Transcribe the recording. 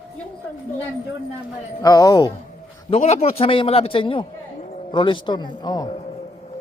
Nandun naman. Oo. Doon ko na po sa may malapit sa inyo. Rolling Stone. Oo.